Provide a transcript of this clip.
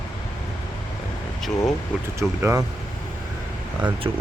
이쪽 볼트 쪽이랑 안쪽.